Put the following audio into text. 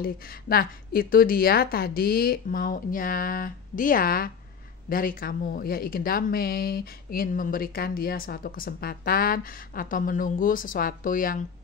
Nah, itu dia tadi maunya dia dari kamu ya, ingin damai, ingin memberikan dia suatu kesempatan atau menunggu sesuatu yang